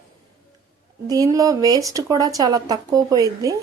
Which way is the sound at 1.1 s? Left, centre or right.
Centre.